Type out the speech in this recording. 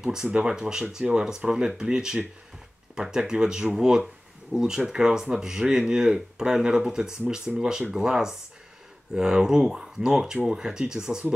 Импульсы давать в ваше тело, расправлять плечи, подтягивать живот, улучшать кровоснабжение, правильно работать с мышцами ваших глаз, рук, ног, чего вы хотите, сосудов.